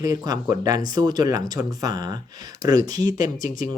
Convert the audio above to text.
รียดความกดดันสู้จนหลังชนฝา หรือที่เต็มจริงๆ